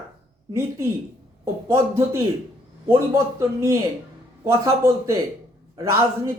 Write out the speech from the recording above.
নীতি ও পদ্ধতির পরিবর্তন নিয়ে কথা বলতে রাজনীতি।